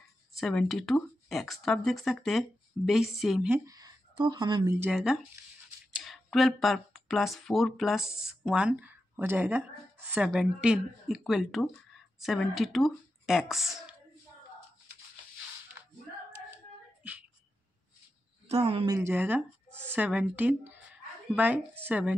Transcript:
72x। तो आप देख सकते हैं बेस सेम है, तो हमें मिल जाएगा 12 पर प्लस 4 प्लस 1 हो जाएगा 17 equal to 72x। तो हमें मिल जाएगा 17 बाई 7।